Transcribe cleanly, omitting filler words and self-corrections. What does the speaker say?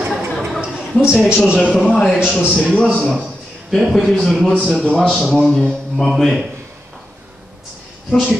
Ну, це якщо жартома, а якщо серйозно, то я б хотів звернутися до вас, шановні мами. Трошки.